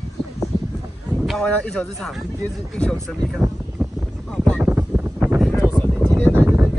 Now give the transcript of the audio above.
那回到英雄之场，今天是英雄神秘客。今天来这边。